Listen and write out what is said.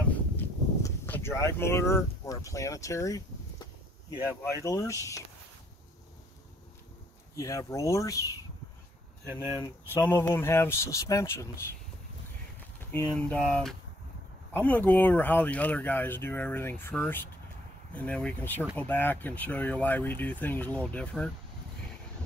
A drive motor or a planetary. You have idlers. You have rollers. And then some of them have suspensions. And I'm going to go over how the other guys do everything first, and then we can circle back and show you why we do things a little different.